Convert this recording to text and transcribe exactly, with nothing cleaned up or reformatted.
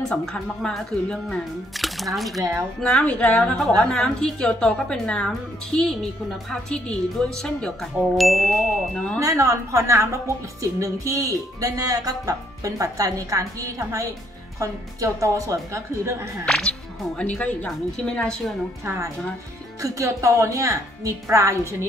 สำคัญมากๆก็คือเรื่องน้ำ น้ำอีกแล้ว น้ำอีกแล้วนะเขาบอกว่าน้ำที่เกียวโตก็เป็นน้ำที่มีคุณภาพที่ดีด้วยเช่นเดียวกัน โอ้ เนาะ แน่นอนพอน้ำแล้วปุ๊บอีกสิ่งหนึ่งที่แน่ๆก็แบบเป็นปัจจัยในการที่ทำให้คนเกียวโตสวยก็คือเรื่องอาหาร โอ้โหอันนี้ก็อีกอย่างหนึ่งที่ไม่น่าเชื่อเนาะ ใช่ นะคะ คือเกียวโตเนี่ยมีปลาอยู่ชนิด